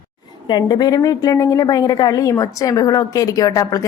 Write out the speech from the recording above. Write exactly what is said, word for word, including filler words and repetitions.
രണ്ടുപേരും വീട്ടിലുണ്ടെങ്കിൽ ഭയങ്കര കളിയും ഒച്ചയും ബഹളവും ഒക്കെ ആയിരിക്കും കേട്ടോ. അപ്പോഴേക്കും.